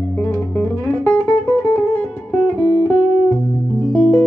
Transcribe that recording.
(no speech)